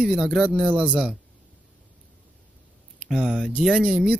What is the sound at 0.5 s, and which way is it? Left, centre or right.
Speech, right.